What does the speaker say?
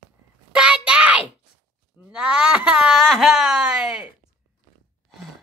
Good night! Night!